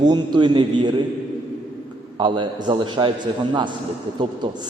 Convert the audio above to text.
Бунту і невіри, але залишаються його наслідки, тобто.